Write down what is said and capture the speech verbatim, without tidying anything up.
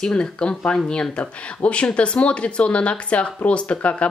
Компонентов. В общем-то, смотрится он на ногтях просто как